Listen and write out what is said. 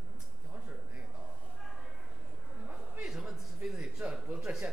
挺好使那个刀。你妈为什么非得这不这现？